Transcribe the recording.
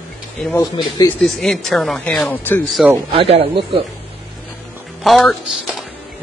And it wants me to fix this internal handle too. So I gotta look up parts.